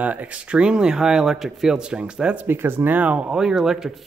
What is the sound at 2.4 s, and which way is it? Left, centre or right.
Speech, right.